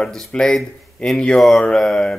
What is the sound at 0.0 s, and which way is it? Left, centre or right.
A man's voice, centre.